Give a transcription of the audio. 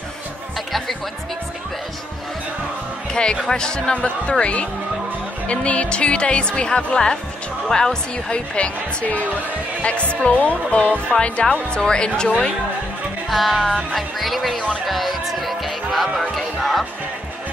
Like everyone speaks English. Okay, question number 3. In the 2 days we have left, what else are you hoping to explore or find out or enjoy? I really, really want to go to a gay club or a gay bar.